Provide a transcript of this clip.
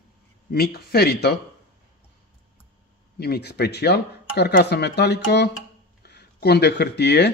Mic ferită, nimic special, carcasă metalică, cont de hârtie.